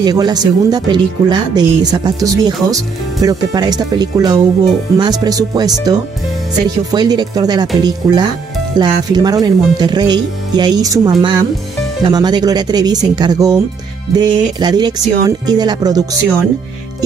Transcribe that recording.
Llegó la segunda película de Zapatos Viejos, pero que para esta película hubo más presupuesto. Sergio fue el director de la película, la filmaron en Monterrey y ahí su mamá, la mamá de Gloria Trevi, se encargó de la dirección y de la producción.